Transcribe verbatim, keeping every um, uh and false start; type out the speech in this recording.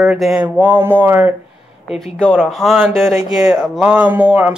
Then Walmart. If you go to Honda, they get a lawnmower. I'm